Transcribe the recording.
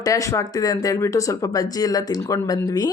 ಹೊಟ್ಟೆ ಹಶ್ವಾಗ್ತಿದೆ ಅಂತ ಹೇಳ್ಬಿಟ್ಟು ಸ್ವಲ್ಪ ಬಜ್ಜಿ ಎಲ್ಲ ತಿನ್ಕೊಂಡು ಬಂದ್ವಿ.